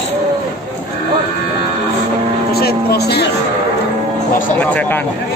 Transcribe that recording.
Proses. Pengecekan.